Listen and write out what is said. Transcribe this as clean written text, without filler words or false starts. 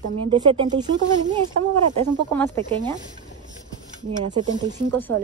También de 75 soles. Miren, está más barata, es un poco más pequeña. Miren, a 75 soles.